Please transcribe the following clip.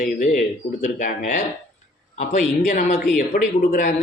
செய்து கொடுத்துருக்காங்க. அப்போ இங்கே நமக்கு எப்படி கொடுக்குறாங்க?